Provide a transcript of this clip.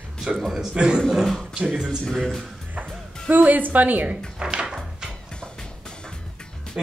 Check my Insta right now. Check his Instagram. Who is funnier?